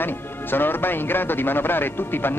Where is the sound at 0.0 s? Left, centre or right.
Left.